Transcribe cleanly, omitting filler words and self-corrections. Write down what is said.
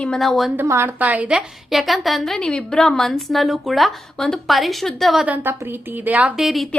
ನಿಮ್ಮನ್ನ ಒಂದ್ ಮಾಡ್ತಾ ಇದೆ. ಯಾಕಂತಂದ್ರೆ ನೀವಿಬ್ಬರ ಮನ್ಸಿನಲ್ಲೂ ಕೂಡ ಒಂದು ಪರಿಶುದ್ಧವಾದಂತ ಪ್ರೀತಿ ಇದೆ. ಯಾವುದೇ ರೀತಿ.